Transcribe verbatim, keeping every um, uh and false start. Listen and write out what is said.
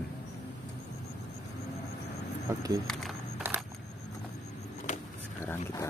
Oke. Sekarang kita